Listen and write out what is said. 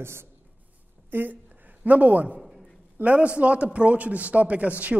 Number one, let us not approach this topic as children.